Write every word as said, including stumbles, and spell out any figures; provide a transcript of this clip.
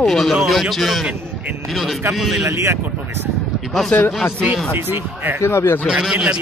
O en la No, yo creo que en, en los campos de la Liga Cordobesa. Va a ser aquí, aquí, sí, sí, aquí en la aviación. Aquí en la